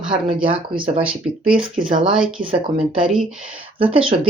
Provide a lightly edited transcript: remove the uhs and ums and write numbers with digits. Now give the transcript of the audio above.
Гарно дякую за ваші підписки, за лайки, за коментарі, за те, що